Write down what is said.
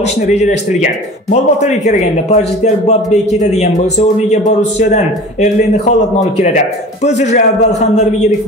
Olishni rejalashtirilgan. Ma'lumotlarga qaraganda, parijliklar Mbappe ketadigan bo'lsa, o'rniga Borussiyadan Erling Holandni olib keladi. PSG avval ham norvegiyalik.